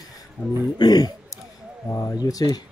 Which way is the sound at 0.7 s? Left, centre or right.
Left.